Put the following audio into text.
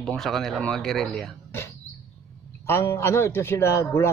Sa kanilang mga gerilya. Ang ano, ito sila Gula.